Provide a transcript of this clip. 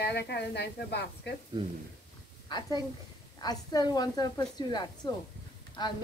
Like a nice basket. I think I still want to pursue that, so. And.